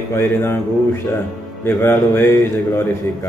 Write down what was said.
Com ele na angústia, livrá-lo-eis e glorificá-lo.